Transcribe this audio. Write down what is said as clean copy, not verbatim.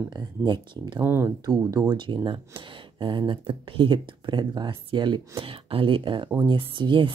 Nekim, da on tu dođe na tapetu pred vas, jeli, ali on je svjestan.